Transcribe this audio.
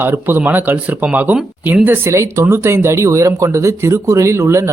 அற்புதமான கல் சிற்பமாகும். இந்த சிலை 95 அடி உயரம் கொண்டது. திருக்குறளில் உள்ள